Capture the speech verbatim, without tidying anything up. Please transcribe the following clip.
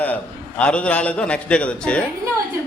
ఆ రోజు రాలేదు, నెక్స్ట్ డే కదా వచ్చి. వెంటనే వచ్చారు.